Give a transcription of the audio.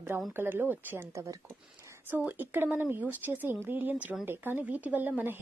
Brown కలర్లో వచ్చేంత వరకు. సో ఇక్కడ మనం యూస్ చేసే ఇంగ్రీడియంట్స్ రెండే, కానీ వీటి వల్ల మన